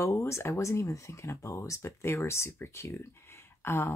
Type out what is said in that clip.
Bows, I wasn't even thinking of bows, but they were super cute.